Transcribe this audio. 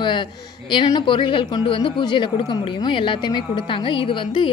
என்னென்ன பொருள்கள் கொண்டு வந்து பூஜையில் கொடுக்க முடியுமோ எல்லாத்தையுமே கொடுத்தாங்க. இது வந்து.